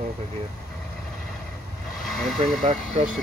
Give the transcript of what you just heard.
Over here. I'm going to bring it back across the